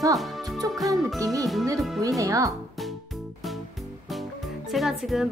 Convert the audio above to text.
촉촉한 느낌이 눈에도 보이네요. 제가 지금